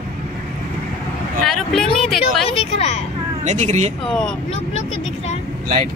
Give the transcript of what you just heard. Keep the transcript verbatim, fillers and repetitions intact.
Aeroplane नहीं देख पाई। दिख रहा है, नहीं दिख रही है। ब्लू ब्लू के दिख रहा है लाइट।